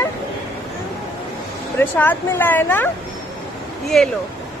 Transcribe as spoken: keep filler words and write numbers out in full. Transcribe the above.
प्रसाद मिला है ना, ये लो।